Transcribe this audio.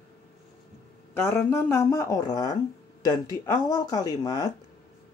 Karena nama orang dan di awal kalimat.